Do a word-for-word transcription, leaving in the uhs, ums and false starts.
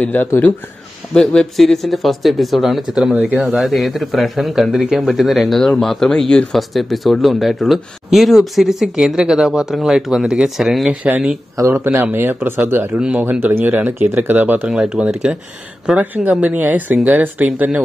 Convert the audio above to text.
ഇല്ലാത്തൊരു വെബ് സീരീസിന്റെ ഫസ്റ്റ് എപ്പിസോഡാണ് ചിത്രം വന്നിരിക്കുന്നത്. അതായത് ഏതൊരു പ്രേക്ഷകനും കണ്ടിരിക്കാൻ പറ്റുന്ന രംഗങ്ങൾ മാത്രമേ ഈ ഒരു ഫസ്റ്റ് എപ്പിസോഡിൽ ഉണ്ടായിട്ടുള്ളൂ. ഈ ഒരു വെബ് സീരീസിൽ കേന്ദ്ര കഥാപാത്രങ്ങളായിട്ട് വന്നിരിക്കുന്നത് ശരണ്യ ഷാനി, അതോടൊപ്പം തന്നെ അമേയ പ്രസാദ്, അരുൺ മോഹൻ തുടങ്ങിയവരാണ് കേന്ദ്ര കഥാപാത്രങ്ങളായിട്ട് വന്നിരിക്കുന്നത്. പ്രൊഡക്ഷൻ കമ്പനിയായ ശൃംഗാര സ്ട്രീം തന്നെ.